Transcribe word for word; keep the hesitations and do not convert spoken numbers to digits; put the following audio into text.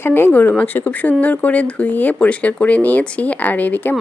এখানে গরু মাংস খুব সুন্দর করে ধুইয়ে পরিষ্কার করে নিয়েছি। আর এদিকে।